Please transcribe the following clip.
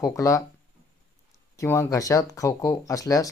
खोकला किंवा घशात खवखव असल्यास.